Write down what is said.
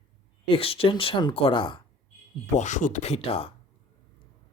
Extension করা বসত ভিটা।